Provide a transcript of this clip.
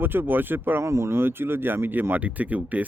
বছর বয়সের পর আমার মনে হয়েছিল যে আমি যে মাটি থেকে উঠে।